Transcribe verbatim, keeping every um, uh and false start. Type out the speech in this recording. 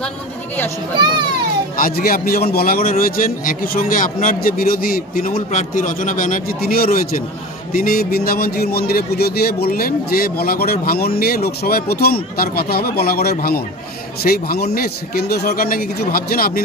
প্রধানমন্ত্রীজিকেই আশীর্বাদ করব। আজকে আপনি যখন বলাগড়ে রয়েছেন, একই সঙ্গে আপনার যে বিরোধী তৃণমূল প্রার্থী রচনা ব্যানার্জি তিনিও রয়েছেন। তিনি বৃন্দাবনজির মন্দিরে পুজো দিয়ে বললেন যে বলাগড়ের ভাঙন নিয়ে লোকসভায় প্রথম তার কথা হবে বলাগড়ের ভাঙন। সেই ভাঙন নিয়ে কেন্দ্র সরকার নাকি কিছু ভাবছেন, আপনি?